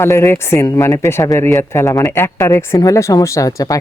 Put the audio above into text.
তাহলে রেক্সিন মানে পেশাবের ইয়াত ফেলা, মানে একটা রেক্সিন হলে সমস্যা হচ্ছে।